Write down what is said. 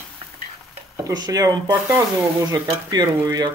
То, что я вам показывал уже, как первую я